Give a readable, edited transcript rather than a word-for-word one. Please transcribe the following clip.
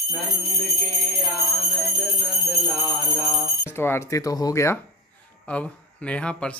नंद के आनंद नंद लाला। तो आरती तो हो गया, अब नेहा पर।